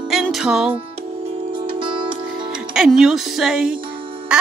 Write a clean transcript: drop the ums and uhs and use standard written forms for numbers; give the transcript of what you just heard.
and tall. And you'll say,